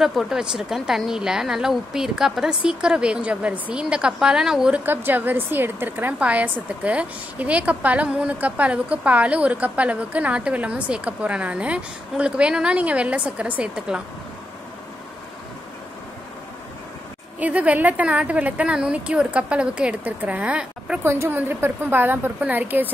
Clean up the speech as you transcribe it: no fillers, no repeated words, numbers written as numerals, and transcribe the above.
போட்டு வச்சுருக்கேன். தண்ணியில் நல்லா உப்பி இருக்குது. அப்போ தான் சீக்கிரம் வேகும் ஜவ்வரிசி. இந்த கப்பால் நான் 1 கப் ஜவ்வரிசி எடுத்துருக்கிறேன் பாயாசத்துக்கு. இதே கப்பால் 3 கப் அளவுக்கு பால், 1 கப் அளவுக்கு நாட்டு வெல்லமும் சேர்க்க போகிறேன் நான். உங்களுக்கு வேணும்னா நீங்கள் வெள்ளை சர்க்கரை சேர்த்துக்கலாம். இது வெல்லத்தை, நாட்டு வெல்லத்தை நான் நுணுக்கி 1 கப் அளவுக்கு எடுத்துருக்கிறேன். அப்புறம் கொஞ்சம் முந்திரி பருப்பும் பாதாம் பருப்பும் நறுக்கி வச்சு.